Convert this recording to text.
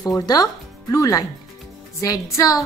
For the blue line. Z, Z.